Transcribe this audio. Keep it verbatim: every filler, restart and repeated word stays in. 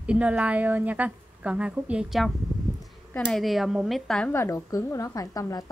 Inner layer nha các anh, còn hai khúc dây trong. Cái này thì một mét tám và độ cứng của nó khoảng tầm là.